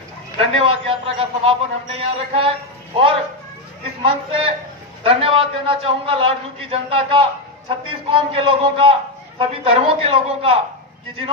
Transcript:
धन्यवाद यात्रा का समापन हमने यहाँ रखा है और इस मंच से धन्यवाद देना चाहूंगा लाडनूं की जनता का, 36 कौम के लोगों का, सभी धर्मों के लोगों का कि जिन्होंने।